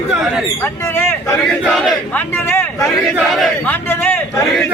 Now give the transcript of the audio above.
మండిని మండిని మండిని.